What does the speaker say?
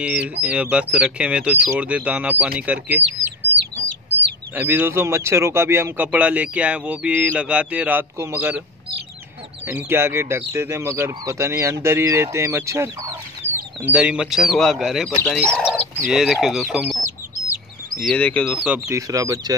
बस रखे हुए तो छोड़ दे दाना पानी करके। अभी दोस्तों मच्छरों का भी हम कपड़ा लेके आए, वो भी लगाते रात को, मगर इनके आगे ढकते थे, मगर पता नहीं अंदर ही रहते हैं मच्छर, अंदर ही मच्छर हुआ घर है, पता नहीं। ये देखे दोस्तों अब तीसरा बच्चा।